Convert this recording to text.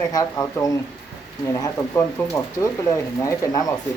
นะครับ เอาตรง เนี่ยนะฮะตรงก้นพุ่งออกจุดไปเลยเห็นไหมเป็นน้ำออกสี